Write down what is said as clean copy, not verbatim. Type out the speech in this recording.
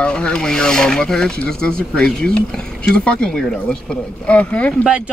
Her when you're alone with her, she just does the crazy. She's a fucking weirdo. Let's put it like that. But